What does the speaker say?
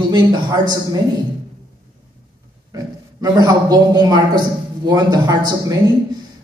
Win the hearts of many. Right? Remember how Bongbong Marcos won the hearts of many?